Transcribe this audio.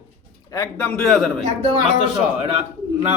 একদম 2000 ভাই। একদম 1800। এটা না।